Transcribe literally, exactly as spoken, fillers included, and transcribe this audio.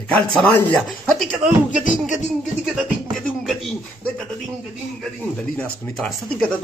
Calzamaglia! Da lì nascono i trust.